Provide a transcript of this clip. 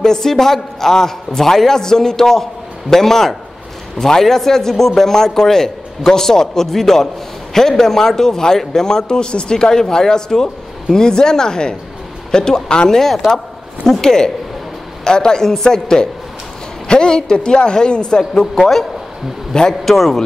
বেছিভাগ ভাইৰাছজনিত বেমাৰ, ভাইৰাছে যিবোৰ বেমাৰ কৰে গছত, উদ্ভিদত, সেই বেমাৰটোৰ সৃষ্টিকাৰী ভাইৰাছটো নিজে নাহে, সেইটো আনে এটা পোকে, এটা ইনচেক্টে। তেতিয়া সেই ইনচেক্টটোক কয় ভেক্টৰ বুলি।